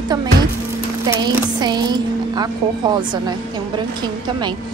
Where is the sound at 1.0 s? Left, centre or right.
Centre.